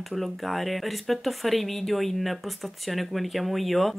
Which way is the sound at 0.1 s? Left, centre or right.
Centre.